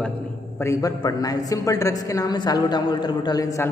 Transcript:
बात नहीं, पर एक बार पढ़ना है। सिंपल ड्रग्स के नाम है साल्बुटामोल, टर्बुटालिन,